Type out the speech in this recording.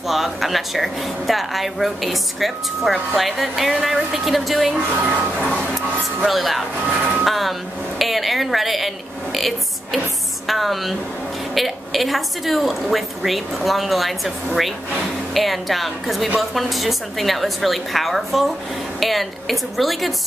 Vlog, I'm not sure, that I wrote a script for a play that Aaron and I were thinking of doing. It's really loud. And Aaron read it, and it has to do with rape, along the lines of rape, and because we both wanted to do something that was really powerful, and it's a really good